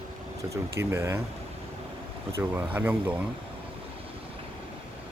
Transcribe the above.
저쪽은 김해, 저쪽은 화명동.